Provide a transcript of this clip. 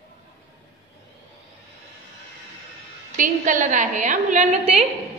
Pink colour आहे हा मुलांना ते.